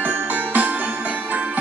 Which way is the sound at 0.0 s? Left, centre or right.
Right.